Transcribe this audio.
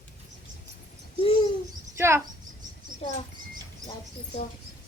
চ। চ, যাচ্ছি, চ।